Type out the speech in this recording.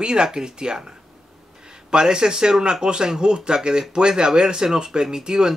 Vida cristiana. Parece ser una cosa injusta que después de habérsenos permitido.